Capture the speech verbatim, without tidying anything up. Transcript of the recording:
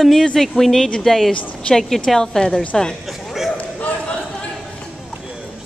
The music we need today is Shake Your Tail Feathers, huh?